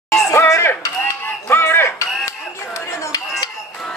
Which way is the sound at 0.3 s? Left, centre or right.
Left.